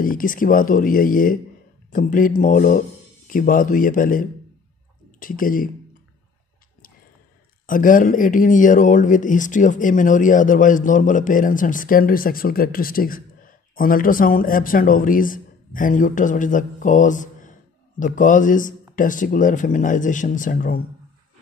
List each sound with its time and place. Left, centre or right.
0.0 s speech: left
7.6 s speech: left